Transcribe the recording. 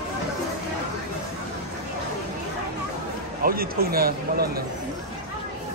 Áo gì thôi nè, mà lần này.